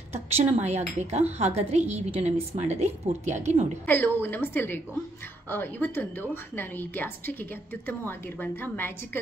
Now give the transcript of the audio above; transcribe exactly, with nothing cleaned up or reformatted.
ತಕ್ಷಣ ಮಾಯ ಆಗಬೇಕಾ? ಹಾಗಾದರೆ ಈ ವಿಡಿಯೋನ ಮಿಸ್ ಮಾಡದೆ ಪೂರ್ತಿಯಾಗಿ ನೋಡಿ. ಹಲೋ, ನಮಸ್ತೆ ಎಲ್ರಿಗೂ. ಇವತ್ತೊಂದು ನಾನು ಈ ಗ್ಯಾಸ್ಟ್ರಿಕ್ಕಿಗೆ ಅತ್ಯುತ್ತಮವಾಗಿರುವಂತಹ ಮ್ಯಾಜಿಕಲ್.